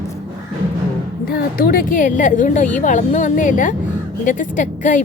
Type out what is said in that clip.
ഇതിന്റെ അകത്തൂടെയൊക്കെ ഇല ഇതുണ്ടോ, ഈ വളർന്നു വന്ന ഇല ഇതിന്റെ അകത്ത് സ്റ്റക്കായി.